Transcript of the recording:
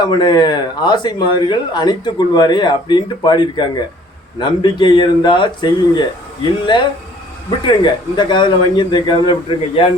அவனை ஆசை மாதர்கள் அணைத்து கொள்வாரே அப்படின்ட்டு பாடியிருக்காங்க. நம்பிக்கை இருந்தால் செய்யுங்க, இல்லை விட்டுருங்க. இந்த காதில் வாங்கி இந்த காதில் விட்டுருங்க. ஏன்?